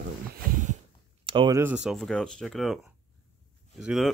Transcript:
Oh, it is a sofa couch. Check it out. You see that?